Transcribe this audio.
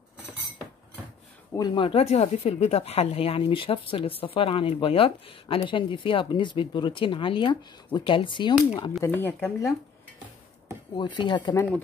والمرة دي هضيف البيضة بحالها، يعني مش هفصل الصفار عن البياض علشان دي فيها بنسبة بروتين عالية وكالسيوم وأمدانية كاملة، وفيها كمان.